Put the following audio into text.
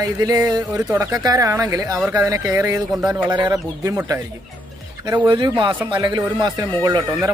ഇതിൽ ഒരു തുടക്കക്കാരാണെങ്കിൽ അവർക്ക് അതിനെ കെയർ ചെയ്ത് കൊണ്ടുപോകാൻ വളരെയേറെ ബുദ്ധിമുട്ടായിരിക്കും. അന്നേരം ഒരു മാസം അല്ലെങ്കിൽ ഒരു മാസത്തിന് മുകളിലോട്ട് 1.5